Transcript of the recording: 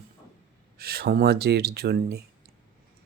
সমাজের জন্যে।